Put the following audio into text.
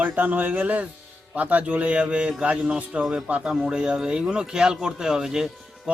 টান হয়ে গেলে পাতা জ্বলে যাবে, গাছ নষ্ট হবে, পাতা মরে যাবে। এইগুলো খেয়াল করতে হবে যে।